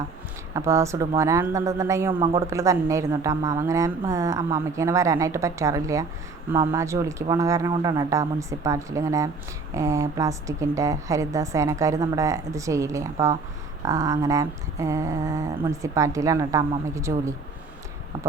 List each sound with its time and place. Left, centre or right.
0.5 s speech: centre